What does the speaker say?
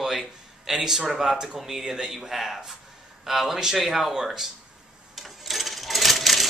Any sort of optical media that you have. Let me show you how it works.